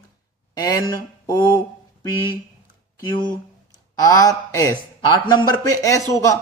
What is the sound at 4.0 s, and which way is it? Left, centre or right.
Speech, centre.